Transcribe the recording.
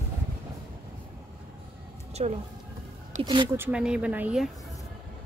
चलो इतनी कुछ मैंने ये बनाई है।